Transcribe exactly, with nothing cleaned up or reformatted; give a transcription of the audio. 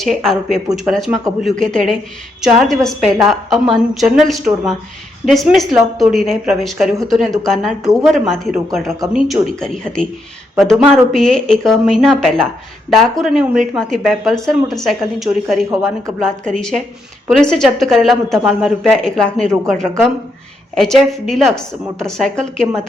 છે. આરોપીએ પૂછપરછમાં કબૂલ્યું કે તેણે ચાર દિવસ પહેલા અમન જનરલ સ્ટોરમાં ડિસમિસ લોક તોડીને પ્રવેશ કર્યો હતો અને દુકાનના ડ્રોવરમાંથી રોકડ રકમની ચોરી કરી હતી. વધુમાં આરોપીએ એક મહિના પહેલા ડાકોર અને ઉમરેઠમાંથી બે પલ્સર મોટરસાયકલની ચોરી કરી હોવાની કબૂલાત કરી છે. પોલીસે જપ્ત કરેલા મુદ્દામાલમાં રૂપિયા એક લાખની રોકડ રકમ, HF deluxe motorcycle કિંમત.